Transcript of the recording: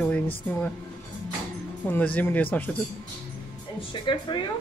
Я не сняла. Он на земле, смотри, тут. And sugar for you?